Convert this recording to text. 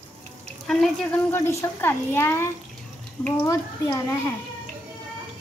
हमने चिकन को dish out कर लिया है, बहुत प्यारा है।